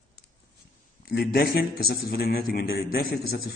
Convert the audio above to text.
للداخل، كثافة الفيض الناتج من ده للداخل، كثافة.